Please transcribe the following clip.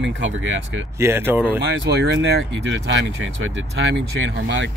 Cover gasket. Yeah, totally. Might as well, you're in there, you do the timing chain. So I did timing chain, harmonic.